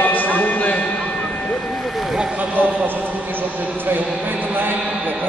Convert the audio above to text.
Laatste ronde. Blok gaat lopen als het goed is op de 200 meter lijn. Blok.